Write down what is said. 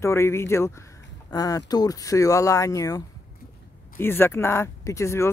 Который видел Турцию, Аланию из окна пятизвездочного.